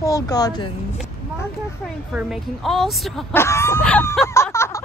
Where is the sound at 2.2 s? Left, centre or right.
Centre.